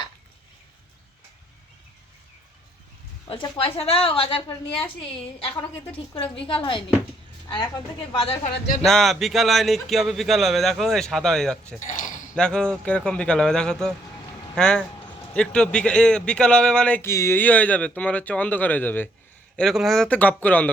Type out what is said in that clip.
বলছে পয়সা দাও বাজার করে নিয়ে আসি। এখনো কিন্তু ঠিক করে বিকাল হয়নি, আর এখন থেকে বাজার করার জন্য। না বিকাল হয়নি, কি হবে বিকাল হবে? দেখো এই সাদা হয়ে যাচ্ছে, দেখো কিরকম বিকাল হবে দেখো তো। হ্যাঁ একটু বিকাল হবে মানে কি ইয়ে হয়ে যাবে তোমার, হচ্ছে অন্ধকার হয়ে যাবে। এরকম থাকতে থাকতে গপ করে অন্ধকার।